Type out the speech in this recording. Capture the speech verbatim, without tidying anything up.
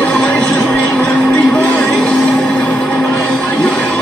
The race is being left behind.